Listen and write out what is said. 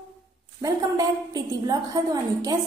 Welcome back Preeti blog Haldwani. कैसे